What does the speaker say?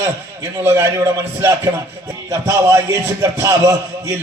എന്നുള്ള കാര്യം ഇവിടെ മനസ്സിലാക്കണം. കർത്താവായ യേശു കർത്താവ് ഈ